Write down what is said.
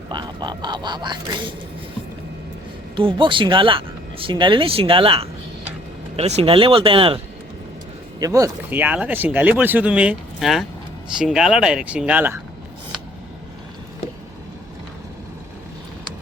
बा बा बा बा बा. तू बघ शिंगाला, शिंगाले नाही शिंगाला, त्याला शिंगाले नाही बोलता येणार. हे बघ, याला का शिंगाले बोलशील तुम्ही? हा, शिंगाला, डायरेक्ट शिंगाला.